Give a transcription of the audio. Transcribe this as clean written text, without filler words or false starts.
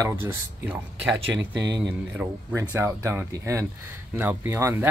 That'll just, you know, catch anything and it'll rinse out down at the end. Now beyond that,